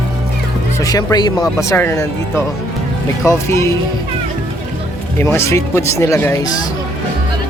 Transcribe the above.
So syempre yung mga bazaar na nandito, may coffee, yung mga street foods nila, guys.